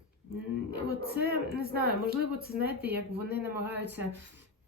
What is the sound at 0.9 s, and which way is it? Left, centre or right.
Speech, right.